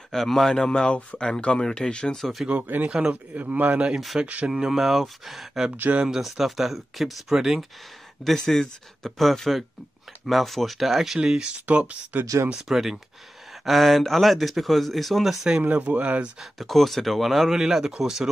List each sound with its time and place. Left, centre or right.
0.1 s speech: centre
2.1 s speech: centre
2.4 s speech: right
2.9 s speech: centre
3.3 s speech: right
4.5 s speech: centre
5.7 s speech: right
5.9 s speech: centre
8.2 s speech: centre; by 12.2 s right
12.5 s speech: centre
15.6 s speech: right
16.3 s speech: centre